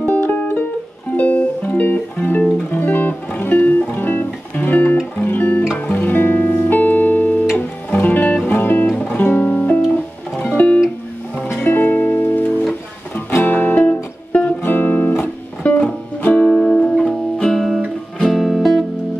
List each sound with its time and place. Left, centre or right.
0.0 s music: left
16.4 s music: centre